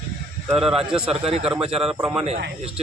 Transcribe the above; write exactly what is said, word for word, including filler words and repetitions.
तर राज्य सरकारी कर्मचाऱ्यांप्रमाणे एस टी.